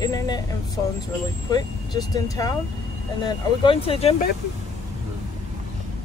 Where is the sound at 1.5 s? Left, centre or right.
Centre.